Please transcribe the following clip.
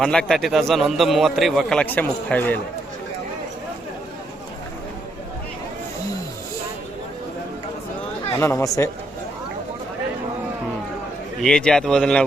1,30,000, 1.30, 1,30,000. అన్న నమస్తే. ఏ జాతి వదిలినా.